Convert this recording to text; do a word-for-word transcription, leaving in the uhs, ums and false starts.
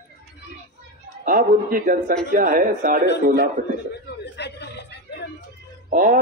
अब उनकी जनसंख्या है साढ़े सोलह प्रतिशत। और।